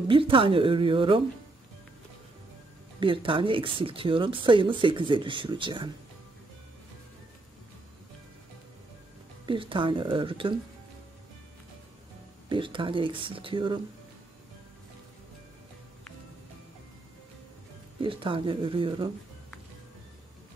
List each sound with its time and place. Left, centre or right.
0.1 s speech: centre
3.0 s speech: centre
9.5 s speech: centre
12.4 s speech: centre
18.0 s speech: centre